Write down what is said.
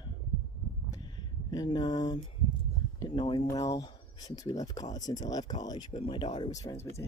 And didn't know him well since we left college, since I left college, but my daughter was friends with him.